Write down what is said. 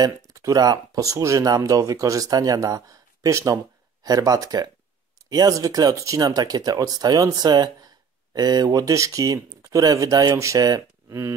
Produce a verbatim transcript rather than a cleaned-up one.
Która posłuży nam do wykorzystania na pyszną herbatkę. Ja zwykle odcinam takie te odstające łodyżki, które wydają się